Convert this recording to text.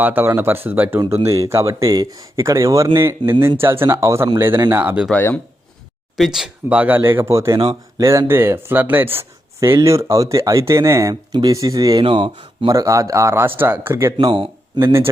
వాతావరణ పరిస్థితి బట్టి ఉంటుంది. కాబట్టి ఇక్కడ ఎవరిని నిందించాల్సిన అవసరం లేదని నా అభిప్రాయం. పిచ్ బాగా లేకపోతేనో లేదంటే flood lights failure అయితేనే బీసీసీఐను మరో ఆ రాష్ట్ర క్రికెట్ను నిందించ.